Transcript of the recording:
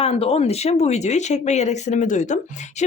Ben de onun için bu videoyu çekme gereksinimi duydum. Şimdi